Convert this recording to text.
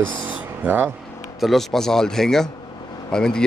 Ja, da lässt man sie halt hängen, weil wenn die